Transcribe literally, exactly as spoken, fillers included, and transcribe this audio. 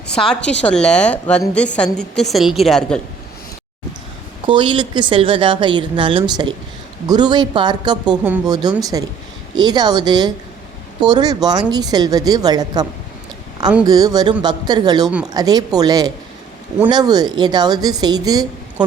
சாட்சி சொல்ல வந்து சந்தித்து செல்கிறார்கள். கோயிலுக்கு செல்வதாக இருந்தாலும் சரி, குருவை பார்க்க போகும்போதும் சரி, ஏதாவது பொருள் வாங்கி செல்வது வழக்கம். அங்கு வரும் பக்தர்களும் அதே போல் உணவு ஏதாவது செய்து.